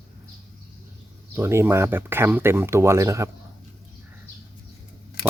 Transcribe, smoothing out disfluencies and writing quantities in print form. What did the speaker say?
ตัวนี้มาแบบแคมป์เต็มตัวเลยนะครับ